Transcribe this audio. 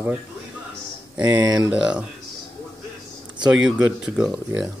And so you're good to go. Yeah.